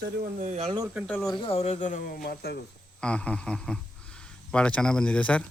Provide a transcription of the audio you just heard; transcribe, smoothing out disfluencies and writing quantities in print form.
ಸರಿ, ಒಂದು 200 ಕ್ವಿಂಟಲ್ವರೆಗೂ ಅವರೇಜ್ ನಾವು ಮಾಡ್ತಾ ಇದ್ದೀವಿ ಸರ್. ಹಾಂ ಹಾಂ ಹಾಂ ಹಾಂ ಭಾಳ ಚೆನ್ನಾಗಿ ಬಂದಿದೆ ಸರ್.